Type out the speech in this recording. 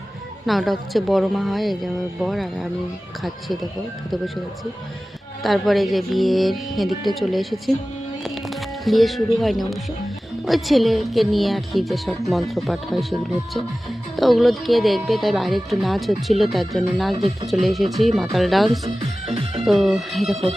না, ওটা হচ্ছে বড় মা হয়, এই যে আমার বর আর আমি খাচ্ছি, দেখো খেতে বসে গেছি। তারপরে যে বিয়ের এদিকটা চলে এসেছি। বিয়ে শুরু হয়নি অবশ্য, ওই ছেলেকে নিয়ে আর কি যেসব মন্ত্রপাঠ হয় সেগুলো হচ্ছে, তো ওগুলো কে দেখবে, তাই বাইরে একটু নাচ হচ্ছিলো, তার জন্য নাচ দেখতে চলে এসেছি, মাতাল ডান্স। তো এই দেখো।